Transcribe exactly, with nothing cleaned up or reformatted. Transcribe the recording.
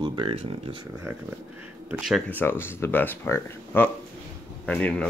Blueberries in it just for the heck of it. But check this out. This is the best part. Oh, I need another.